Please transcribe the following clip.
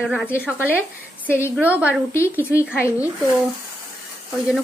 কারণ আজকে সকালে সেরিগ্রো বা রুটি কিছুই খাইনি, তো ওই জন্য।